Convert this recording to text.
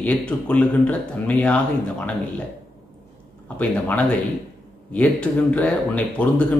ஏற்றுக்கொள்ளுகின்ற தன்மையாக இந்த மனம் இல்லை. அப்போ இந்த மனதை ஏற்றுகின்ற, உன்னை பொருந்துகின்ற.